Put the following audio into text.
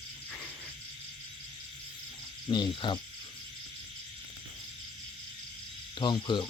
นี่ครับ ทองเพิ่ม